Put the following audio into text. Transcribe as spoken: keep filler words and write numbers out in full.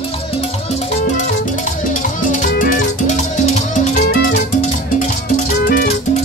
(no speech)